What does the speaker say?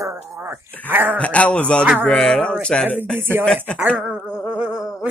I was on the ground. I was trying to PCOS.